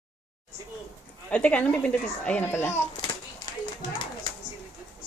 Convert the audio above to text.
Ay, teka, anong pipindutin ko? Ayan na pala.